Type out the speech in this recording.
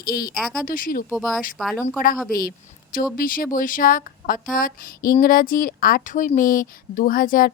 এই একাদশীর উপবাস পালন করা হবে 24শে বৈশাখ, অর্থাৎ ইংরাজির 8ই মে 2000।